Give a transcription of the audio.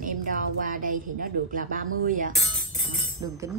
Em đo qua đây thì nó được là 30 ạ. Đường kính.